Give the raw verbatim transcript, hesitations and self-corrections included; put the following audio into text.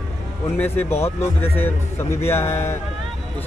उनमें से बहुत लोग जैसे समी भैया हैं।